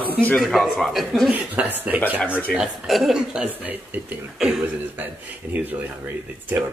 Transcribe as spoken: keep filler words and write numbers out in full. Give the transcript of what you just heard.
She doesn't call it swaddling. Last night, The bedtime routine. Last night, last night, David, David was in his bed and he was really hungry. Taylor.